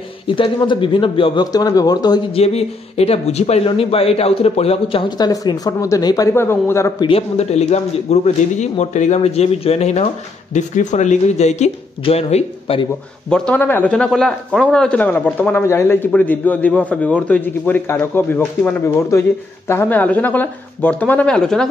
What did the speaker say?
ଇତ୍ୟାଦି ମଧ୍ୟ ବିଭିନ୍ନ ବିଭକ୍ତି ମାନେ ବ୍ୟବହୃତ ହୋଇଛି। ଯିଏ ବି ଏଇଟା ବୁଝିପାରିଲନି ବା ଏଇଟା ଆଉ ଥରେ ପଢ଼ିବାକୁ ଚାହୁଁଛ, ତାହେଲେ ସ୍କ୍ରିନସଟ୍ ମଧ୍ୟ ନେଇପାରିବ ଏବଂ ମୁଁ ତାର PDF ମଧ୍ୟ ଟେଲିଗ୍ରାମ ଗ୍ରୁପରେ ଦେଇଦେଇଛି। ମୋ ଟେଲିଗ୍ରାମରେ ଯିଏ ବି ଜଏନ୍ ହେଇନାହ, ଡିସ୍କ୍ରିପ୍ସନରେ ଲିଙ୍କ୍ ଅଛି, ଯାଇକି ଜଏନ୍ ହୋଇପାରିବ। ବର୍ତ୍ତମାନ ଆମେ ଆଲୋଚନା କଲା, କ'ଣ କ'ଣ ଆଲୋଚନା କଲା? ବର୍ତ୍ତମାନ ଆମେ ଜାଣିଲେ କିପରି ଦିବ୍ୟ ଦିବ୍ୟ ଭାଷା ବ୍ୟବହୃତ ହୋଇଛି, କିପରି କାରକ ବିଭକ୍ତି ମାନେ ବ୍ୟବହୃତ ହୋଇଛି, ତାହା ଆମେ ଆଲୋଚନା କଲା। ବର୍ତ୍ତମାନ ଆମେ ଆଲୋଚନା।